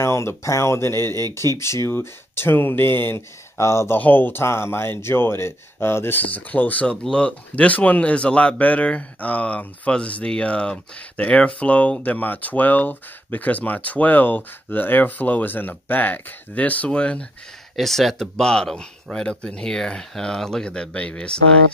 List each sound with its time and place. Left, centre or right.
0.0 s speech: left; by 17.3 s centre
17.7 s speech: centre